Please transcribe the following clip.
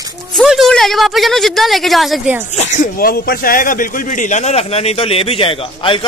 Full दूर ले जाओ वापस जानो, जितना लेके जा सकते हैं। वो अब ऊपर से आएगा, बिल्कुल भी ढीला ना रखना, नहीं तो ले भी जाएगा। हल्का।